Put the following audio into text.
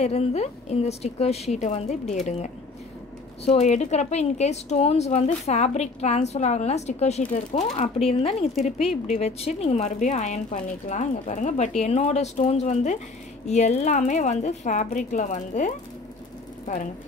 இருந்து இந்த ஸ்டிக்கர் ஷீட்டை வந்து இப்படி எடுங்க. ஸோ எடுக்கிறப்ப in case stones வந்து ஃபேப்ரிக் ட்ரான்ஸ்ஃபர் ஆகலைன்னா ஸ்டிக்கர் ஷீட் இருக்கும். அப்படி இருந்தால் நீங்கள் திருப்பி இப்படி வச்சு நீங்கள் மறுபடியும் அயன் பண்ணிக்கலாம். இங்கே பாருங்கள். பட் என்னோடய ஸ்டோன்ஸ் வந்து எல்லாமே வந்து ஃபேப்ரிக்கில் வந்து பாருங்கள்.